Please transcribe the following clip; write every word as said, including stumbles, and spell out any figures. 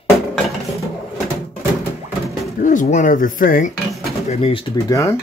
There is one other thing that needs to be done.